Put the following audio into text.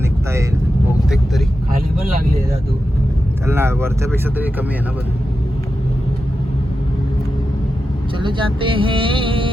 निघता येईल बहुतेक तरी. खाली पण लागली आहे दादू. चल ना, वरच्यापेक्षा तरी कमी आहे ना. बरं, चलो जाते हैं.